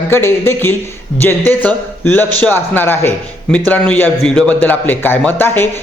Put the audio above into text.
कडे देखील जनतेचं लक्ष असणार आहे. मित्रांनो, या व्हिडिओबद्दल आपले काय मत आहे?